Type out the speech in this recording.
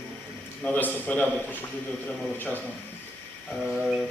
Навести порядок і щоб люди отримали вчасно.